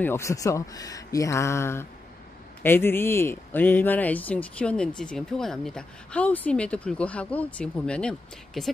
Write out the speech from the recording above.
없어서 이야, 애들이 얼마나 애지중지 키웠는지 지금 표가 납니다. 하우스임에도 불구하고 지금 보면은 이렇게.